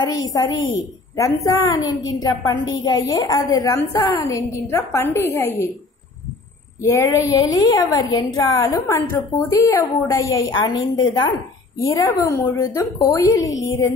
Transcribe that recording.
சரி சரி, ரம்ஜான் என்கின்ற பண்டிகையே அது ரம்ஜான் என்கின்ற பண்டிகையே. ஏழை எளியவர் என்றாலும் அன்று புதிய உடையை அணிந்துதான் இரவு முழுதும் கோயிலில் இருந்து.